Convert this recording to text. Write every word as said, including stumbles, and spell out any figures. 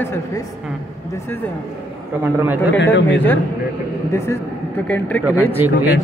Surface. This is uh, Trochanter major. Trochanter major. This is trochanteric ridge. Trochanteric.